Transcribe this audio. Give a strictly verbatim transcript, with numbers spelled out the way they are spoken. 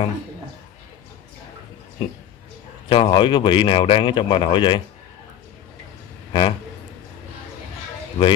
Cho hỏi cái vị nào đang ở trong bà nội vậy? Hả? Vị.